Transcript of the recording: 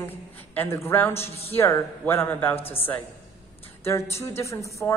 And the ground should hear what I'm about to say. There are two different forms.